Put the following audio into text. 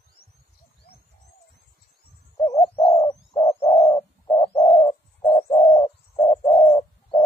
(no speech)